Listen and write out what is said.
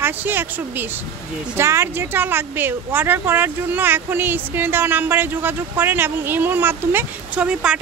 80, 120। যার যেটা লাগবে অর্ডার করার জন্য এখনই স্ক্রিনে দেওয়া নাম্বারে যোগাযোগ করেন এবং ইমোর মাধ্যমে ছবি।